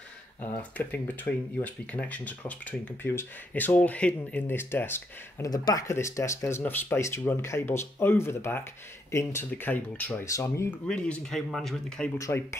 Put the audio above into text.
Flipping between USB connections across between computers. It's all hidden in this desk, and at the back of this desk there's enough space to run cables over the back into the cable tray. So I'm really using cable management in the cable tray.